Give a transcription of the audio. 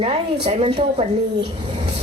ไร ไซมันโถพันนี้